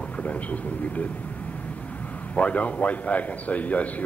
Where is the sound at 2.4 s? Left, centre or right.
Left.